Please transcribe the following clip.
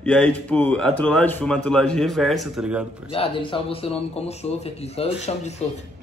E aí, tipo, a trollagem foi uma trollagem reversa, tá ligado, parceiro? Viado, ele salvou seu nome como Sophie aqui, só eu te chamo de Sophie.